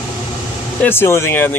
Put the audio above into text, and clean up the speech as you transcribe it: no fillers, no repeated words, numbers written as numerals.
That's the only thing I had in the